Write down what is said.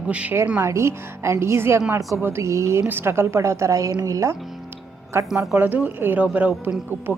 Share ಮಾಡಿ. And ಈಸಿಯಾಗಿ ಮಾಡ್ಕೋಬೋದು, ಏನು ಸ್ಟ್ರಗಲ್ ಪಡೋ ಥರ ಏನೂ ಇಲ್ಲ. ಕಟ್ ಮಾಡ್ಕೊಳ್ಳೋದು, ಇರೋ ಬರೋ ಉಪ್ಪು.